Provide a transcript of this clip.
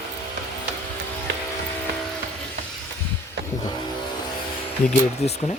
ఈ గేట్ తీసుకుని.